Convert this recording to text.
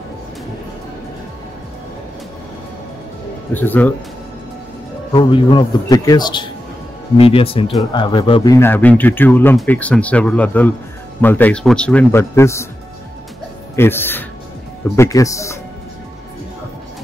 This is probably one of the biggest media center I've ever been. I've been to two Olympics and several other multi-sports events, but this is the biggest.